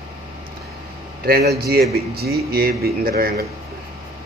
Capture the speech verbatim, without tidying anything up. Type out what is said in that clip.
Triangle G A B, G A B இந்த triangle.